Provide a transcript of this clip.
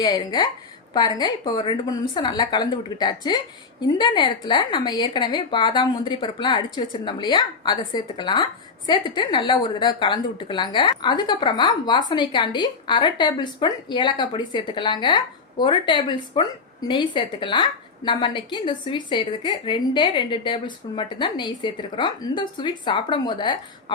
ஆயிருங்க. பாருங்க, இப்போ ஒரு 2-3 நிமிஷம் நல்லா கலந்து விட்டுக்கிட்டாச்சு. இந்த நேரத்தில் நம்ம ஏற்கனவே பாதாம் முந்திரி பருப்புலாம் அடித்து வச்சிருந்தோம் இல்லையா, அதை சேர்த்துக்கலாம். சேர்த்துட்டு நல்லா ஒரு தடவை கலந்து விட்டுக்கலாங்க. அதுக்கப்புறமா வாசனைக்காண்டி 1/2 டேபிள் ஸ்பூன் ஏலக்காய் பொடி சேர்த்துக்கலாங்க. 1 டேபிள் ஸ்பூன் நெய் சேர்த்துக்கலாம். நம்ம அன்னைக்கு இந்த ஸ்வீட் செய்கிறதுக்கு 2 டேபிள் ஸ்பூன் மட்டும்தான் நெய் சேர்த்துருக்குறோம். இந்த ஸ்வீட் சாப்பிடும் போது